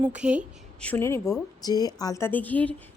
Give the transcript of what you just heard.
মুখেই শুনে নেব যে আলতাদিঘির।